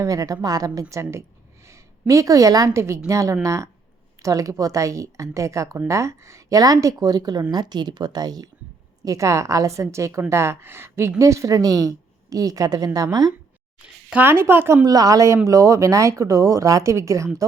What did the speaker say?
వినడం ఆరంభించండి. మీకు ఎలాంటి విఘ్నాలున్నా తొలగిపోతాయి. అంతేకాకుండా ఎలాంటి కోరికలున్నా తీరిపోతాయి. ఇక ఆలస్యం చేయకుండా విఘ్నేశ్వరుని ఈ కథ విందామా? కాణిపాకంలో ఆలయంలో వినాయకుడు రాతి విగ్రహంతో